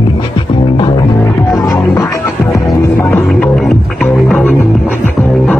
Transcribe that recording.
(no speech)